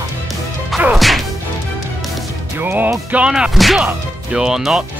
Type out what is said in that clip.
You're gonna... You're not.